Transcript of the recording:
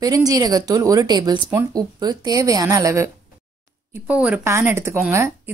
பெருஞ்சீரகத்தூள் 1 table spoon, உப்பு தேவையான அளவு. இப்போ ஒரு பேன் எடுத்துக்கோங்க.